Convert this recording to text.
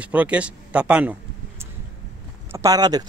Πρόκες τα πάνω. Απαράδεκτο.